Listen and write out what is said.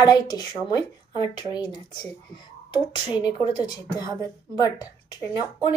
2:30-র সময় আমার ট্রেন আছে, তো ট্রেনে করে তো যেতে হবে, বাট ট্রেনে অনেক।